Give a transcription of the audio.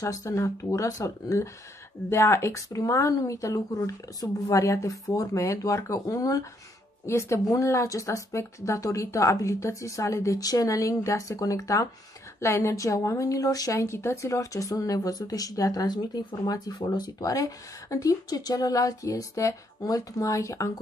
Această natură sau de a exprima anumite lucruri sub variate forme, doar că unul este bun la acest aspect datorită abilității sale de channeling, de a se conecta la energia oamenilor și a entităților ce sunt nevăzute și de a transmite informații folositoare, în timp ce celălalt este mult mai